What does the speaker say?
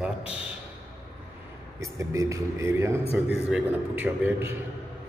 That is the bedroom area. So this is where you're gonna put your bed.